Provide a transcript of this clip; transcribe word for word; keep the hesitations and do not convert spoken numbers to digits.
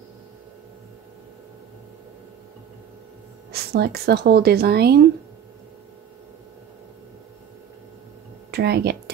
Select the whole design, drag it